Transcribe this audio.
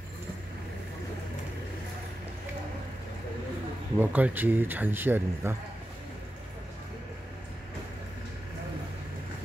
먹갈치 잔씨알입니다.